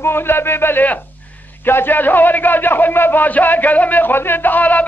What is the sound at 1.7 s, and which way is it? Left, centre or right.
A man's voice, left.